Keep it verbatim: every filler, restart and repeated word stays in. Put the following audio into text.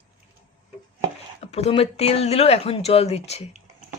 প্রথমে তেল দিল, এখন জল দিচ্ছে।